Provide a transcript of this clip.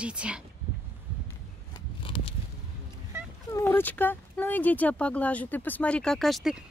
Смотрите. Мурочка, ну иди, тебя поглажу. Ты посмотри, какая ж ты.